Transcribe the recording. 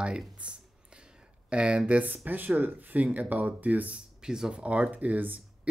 Lights. And the special thing about this piece of art is